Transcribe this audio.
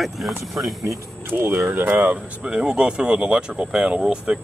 Yeah, it's a pretty neat tool there to have. It will go through an electrical panel, real thick.